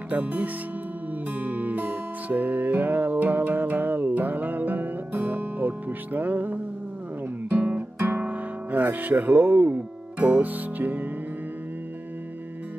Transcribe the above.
Na měsíce a la la la la la la a odpusť nám naše hlouposti.